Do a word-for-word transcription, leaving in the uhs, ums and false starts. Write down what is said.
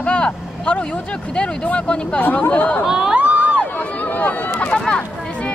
바로 요 줄 그대로 이동할 거니까 여러분. 잠깐만. 대신.